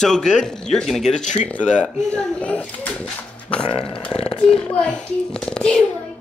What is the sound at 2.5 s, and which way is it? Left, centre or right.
Speech, left.